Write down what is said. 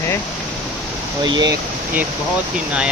है और ये एक बहुत ही।